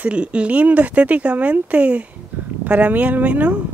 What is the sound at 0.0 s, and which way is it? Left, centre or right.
Speech, centre.